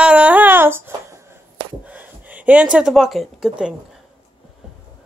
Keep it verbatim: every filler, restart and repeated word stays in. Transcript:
Out of house. He didn't tip the bucket. Good thing.